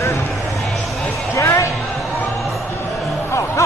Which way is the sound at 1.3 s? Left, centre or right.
Left.